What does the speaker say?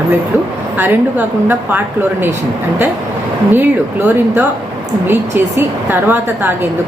టాబ్లెట్లు. ఆ రెండు కాకుండా పార్ట్ క్లోరినేషన్ అంటే నీళ్లు క్లోరిన్తో బ్లీచ్ చేసి తర్వాత తాగేందుకు.